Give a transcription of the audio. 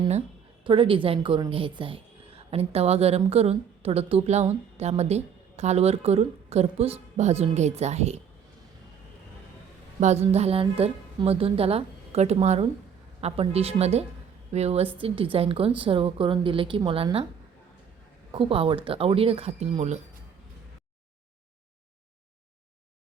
थोडं डिझाईन करून घ्यायचं आहे आणि तवा गरम करून थोडं तूप लावून त्यामध्ये खालवर करून खरपूस भाजून घ्यायचं आहे. भाजून झाल्यानंतर मधून त्याला कट मारून आपण डिशमध्ये व्यवस्थित डिझाईन करून सर्व करून दिलं की मुलांना खूप आवडतं, आवडीनं खातील मुलं.